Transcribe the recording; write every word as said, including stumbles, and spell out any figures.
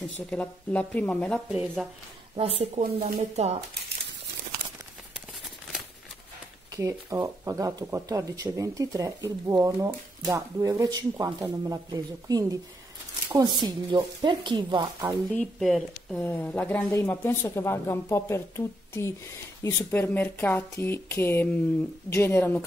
Senso che la, la prima me l'ha presa, la seconda metà che ho pagato quattordici e ventitré, il buono da due euro e cinquanta non me l'ha preso. Quindi consiglio per chi va all'Iper, eh, la Grande I, ma penso che valga un po' per tutti i supermercati che mh, generano.